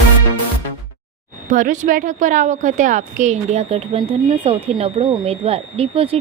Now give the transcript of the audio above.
ભરૂચ બેઠક પર આ વખતે આપ કે ઇન્ડિયા ગઠબંધનનો સૌથી નબળો ઉમેદવાર ડિપોઝિટ.